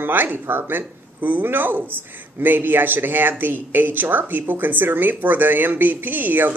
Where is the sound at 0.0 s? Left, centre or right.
Right.